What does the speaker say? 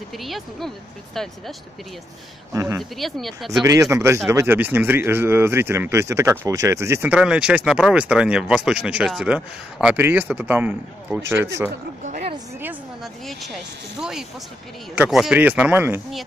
За переездом, ну, вы представите, да, что переезд. Вот, за переездом нет ни За переездом, подождите, давайте объясним зрителям. То есть это как получается? Здесь центральная часть на правой стороне, в восточной части, да? А переезд это там, получается... Щербинка, грубо говоря, разрезана на две части, до и после переезда. Как у вас переезд нормальный? Нет.